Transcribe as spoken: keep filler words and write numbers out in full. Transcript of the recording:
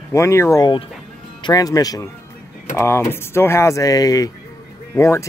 One year old transmission. Um, still has a warranty.